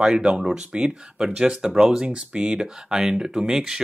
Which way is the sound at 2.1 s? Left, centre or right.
Right.